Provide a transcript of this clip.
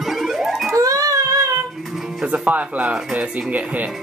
There's a fire flower up here so you can get hit.